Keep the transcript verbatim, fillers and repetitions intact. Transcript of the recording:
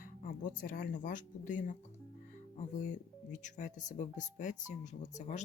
Або це реально ваш будинок, ви відчуваєте себе в безпеці, можливо, це ваш.